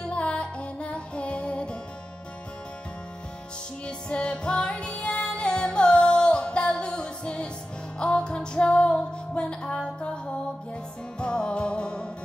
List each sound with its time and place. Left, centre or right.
0.0 s music: left
3.8 s music: left